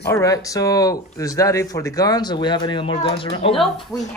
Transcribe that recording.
All right, so is that it for the guns? Do we have any more guns around? Oh. Nope, we